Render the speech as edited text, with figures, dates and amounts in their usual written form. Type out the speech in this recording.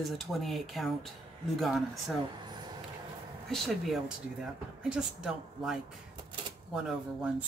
Is a 28 count Lugana, so I should be able to do that. I just don't like 1 over 1